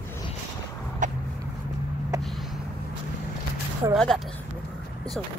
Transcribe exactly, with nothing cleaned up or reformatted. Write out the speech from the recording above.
Hold on, I got this. It's okay.